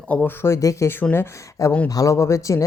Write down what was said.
অবশ্যই দেখে শুনে এবং ভালোভাবে চিনে।